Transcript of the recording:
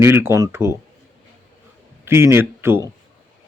Nilkantha, Trinetra.